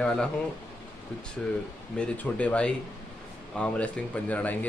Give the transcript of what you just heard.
वाला हूँ कुछ मेरे छोटे भाई आर्म रेसलिंग पंजा लड़ाएंगे।